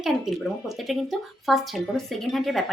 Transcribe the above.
কেন কিনবো? এবং প্রত্যেকটা কিন্তু ফার্স্ট হ্যান্ড, কোনো সেকেন্ড হ্যান্ডের ব্যাপার।